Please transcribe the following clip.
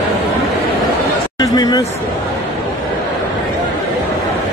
Excuse me, miss.